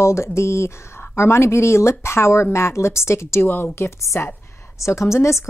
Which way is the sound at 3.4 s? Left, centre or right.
Left.